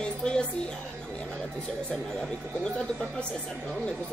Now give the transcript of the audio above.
Estoy así, no me llama la atención hacer nada rico. Que no está tu papá César, no me gusta.